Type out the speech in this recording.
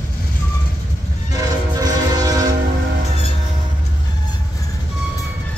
(no speech)